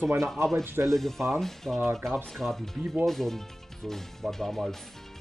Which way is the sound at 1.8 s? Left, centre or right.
Right.